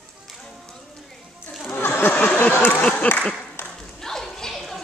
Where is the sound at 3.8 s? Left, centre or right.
Centre.